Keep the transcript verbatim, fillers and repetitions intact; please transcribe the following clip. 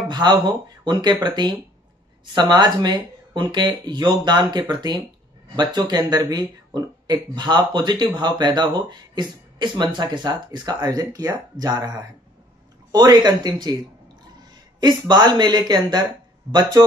भाव हो उनके प्रति, समाज में उनके योगदान के प्रति बच्चों के अंदर भी उन एक भाव, पॉजिटिव भाव पैदा हो, इस इस मंशा के साथ इसका आयोजन किया जा रहा है। और एक अंतिम चीज, इस बाल मेले के अंदर बच्चों।